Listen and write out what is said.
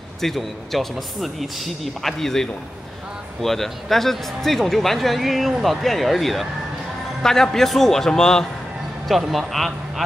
这种叫什么4D、7D、8D 这种播着，但是这种就完全运用到电影里了。大家别说我什么叫什么啊。